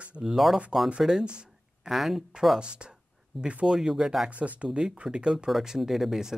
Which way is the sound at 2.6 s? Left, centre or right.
Right.